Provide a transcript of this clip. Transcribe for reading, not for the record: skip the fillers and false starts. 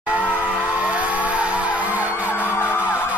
(no speech)